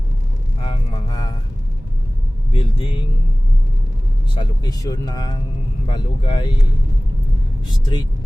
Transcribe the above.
Ang mga building sa location ng Malugay Street.